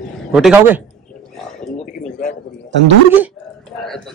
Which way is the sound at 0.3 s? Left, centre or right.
Centre.